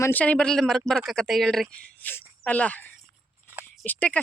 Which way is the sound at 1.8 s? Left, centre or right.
Left.